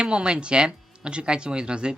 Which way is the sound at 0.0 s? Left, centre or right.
Centre.